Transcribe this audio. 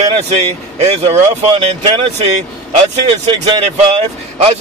Tennessee is a rough one in Tennessee. I see a 685. I